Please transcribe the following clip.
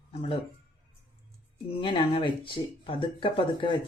നമ്മൾ ഇങ്ങനെ അങ്ങ് വെച്ച് പതുക്കെ പതുക്കെ വെച്ച്.